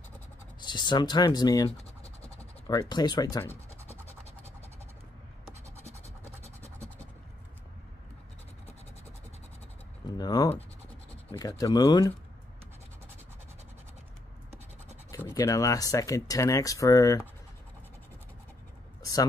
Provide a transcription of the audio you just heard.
It's just sometimes, man. Right place, right time. No. We got the moon. Can we get a last second 10x for some?